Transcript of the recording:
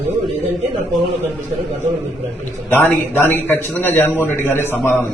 లేదంటే నా పొలంలో కనిపిస్తారు గతంలో మీరు ప్రకటించారు. దానికి ఖచ్చితంగా జగన్మోహన్ రెడ్డి గారే సమాధానం.